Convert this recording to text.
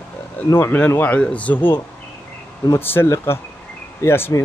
نوع من أنواع الزهور المتسلقة، ياسمين.